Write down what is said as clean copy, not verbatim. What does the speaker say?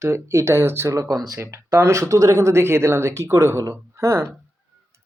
তো এটাই হচ্ছে হলো কনসেপ্ট। তো আমি সূত্র ধরে কিন্তু দেখিয়ে দিলাম যে কী করে হলো। হ্যাঁ।